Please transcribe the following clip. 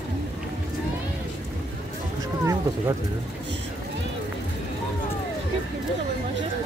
Kažkaip neilgas ta gatvė, jo. Kaip kai būdavo mažesnis.